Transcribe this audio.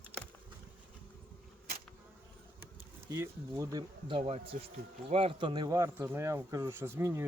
І будемо давати цю штуку. Варто, не варто, але я вам кажу, що змінюю.